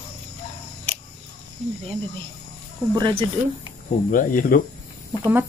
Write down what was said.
Bebe, bebe. Kubra jud oh. Kubra yellow. Makamat.